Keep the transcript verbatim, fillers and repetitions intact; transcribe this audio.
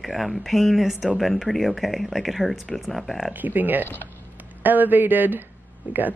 Um, pain has still been pretty okay. Like it hurts, but it's not bad. Keeping it elevated. We got